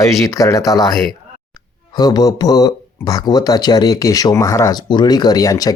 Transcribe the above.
आयोजित करण्यात आला आहे. ह.भ.प. भागवताचार्य केशव महाराज उरळीकर यांच्या.